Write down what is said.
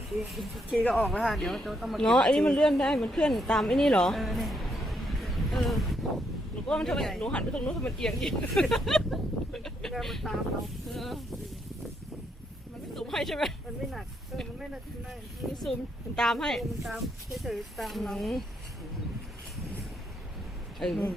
ชีก็ออกแล้วค่ะ เดี๋ยวต้องมาเก็บ เนาะไอ้นี่มันเลื่อนได้มันเคลื่อนตามไอ้นี่เหรอ เออเนี่ย เออหนูก็ว่ามันทำไมหนูหันไปตรงนู้นทำไมมันเอียงอีก เรือมันตามเรา เออมันไม่ซูมให้ใช่ไหม มันไม่หนัก เออ มันไม่หนักไม่ มันซูมมันตามให้ มันตามเฉยๆตามเรา เออ